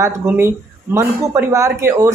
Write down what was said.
घूमी। मनकू परिवार के ओर।